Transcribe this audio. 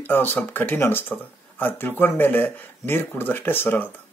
ಸ್ವಲ್ಪ ಕಠಿಣ ಅನಿಸ್ತದ. ಅದು ತಿಳ್ಕೊಂಡ್ಮೇಲೆ ನೀರು ಕುಡ್ದಷ್ಟೇ ಸರಳ ಅದು.